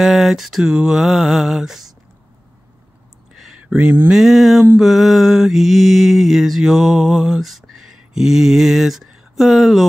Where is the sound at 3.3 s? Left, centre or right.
Centre.